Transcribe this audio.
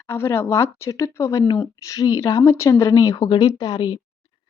ಅವರ ವಾಕ್ಚಟುತ್ವವನ್ನು ಶ್ರೀರಾಮಚಂದ್ರನೇ ಹೊಗಳಿದ್ದಾರೆ.